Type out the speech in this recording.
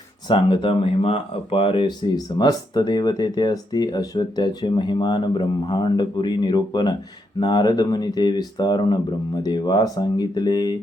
सांगता महिमा अपारेसी समस्त देवते ते असती. अश्वत्थाचे महिमान ब्रह्मांडपुरी निरूपण नारद मुनी ते विस्तारून ब्रह्मदेवा सांगितले.